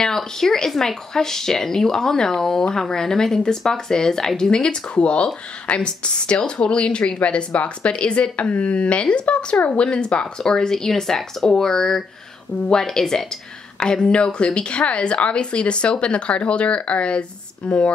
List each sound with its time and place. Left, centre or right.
0.0 s speech: centre
13.7 s speech: left